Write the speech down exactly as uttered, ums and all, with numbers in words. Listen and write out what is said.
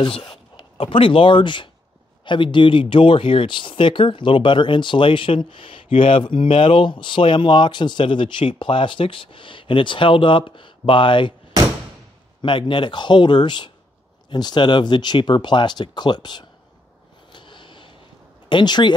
A pretty large heavy-duty door here. It's thicker, a little better insulation. You have metal slam locks instead of the cheap plastics, and it's held up by magnetic holders instead of the cheaper plastic clips. Entry